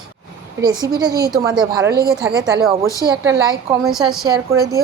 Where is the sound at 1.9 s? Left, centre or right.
Right.